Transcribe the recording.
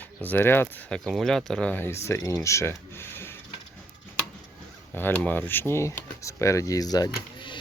Заряд акумулятора і все інше. Гальма ручні спереді і ззаді.